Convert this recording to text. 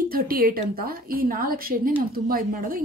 38 ಅಂತ. ಈ 4 ಶೇಡ್ನೇ ನಾನು ತುಂಬ ಇದು ಮಾಡೋದು.